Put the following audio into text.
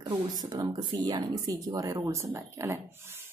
Rules. ഇപ്പോൾ നമുക്ക് C ആണെങ്കിൽ സിക്ക് കുറേ റൂൾസ് ഉണ്ടായിരിക്കും, അല്ലേ?